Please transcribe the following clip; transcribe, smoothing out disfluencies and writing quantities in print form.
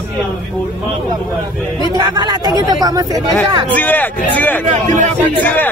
Men travay la te gentan kòmanse deja. Dirèk, dirèk, dirèk.